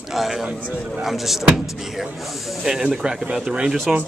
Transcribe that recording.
I'm just thrilled to be here. And the crack about the Ranger song?